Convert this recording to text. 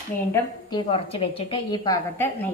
വീണ്ടും തീ കുറച്ച് വെച്ചിട്ട് ഈ ഭാഗത്ത് നെയ്യ്.